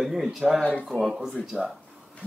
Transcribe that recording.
Yanyoye icyayi ariko wakoze cyane.